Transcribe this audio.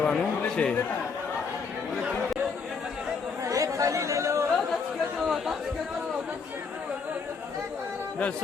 છે.